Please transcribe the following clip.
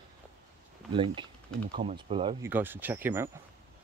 Link in the comments below. You guys can check him out.